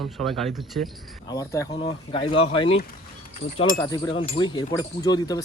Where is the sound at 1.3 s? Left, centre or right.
Centre.